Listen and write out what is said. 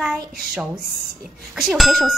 该手洗。可是有谁手洗？